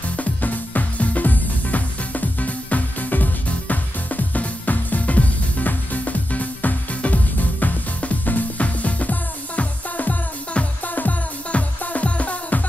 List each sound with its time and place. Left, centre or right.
0.2 s music: left